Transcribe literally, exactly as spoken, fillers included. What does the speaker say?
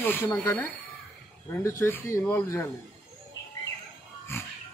వచ్చినాకనే రెండు చేతికి ఇన్వాల్వ్ చేయాలి.